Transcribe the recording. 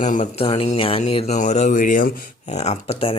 അമർത്തുകയാണെങ്കിൽ ഞാനിടുന്ന ഓരോ വീഡിയോയും അപ്പം തന്നെ.